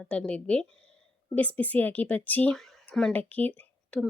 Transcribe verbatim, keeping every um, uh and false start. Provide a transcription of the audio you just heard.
ತಂದಿದ್ವಿ. ಬಿಸಿ ಬಿಸಿಯಾಗಿ ಬಜ್ಜಿ, ಮಂಡಕ್ಕಿ ತುಂಬ.